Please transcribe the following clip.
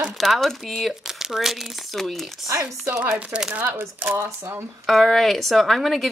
That would be pretty sweet. I am so hyped right now. That was awesome. All right, so I'm gonna give